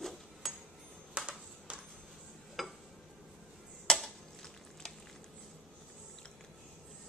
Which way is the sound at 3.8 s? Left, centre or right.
Centre.